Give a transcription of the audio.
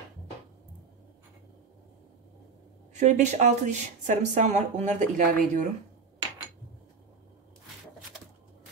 Şöyle 5-6 diş sarımsağım var. Onları da ilave ediyorum.